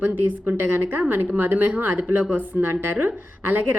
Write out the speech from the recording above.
తీసుకుంటే కనుక మనకి మధుమేహం అదుపులోకి వస్తుంది అంటారు. అలాగే.